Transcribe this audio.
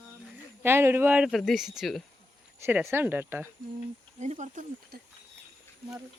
ഞാൻ ഒരുപാട് പ്രതീക്ഷിച്ചു, പക്ഷെ രസമുണ്ട് കേട്ടോ. അതിന് പുറത്ത് നിൽക്കട്ടെ, മാറി.